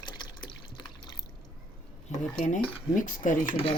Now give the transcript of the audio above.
હવે તેને મિક્સ કરીશું.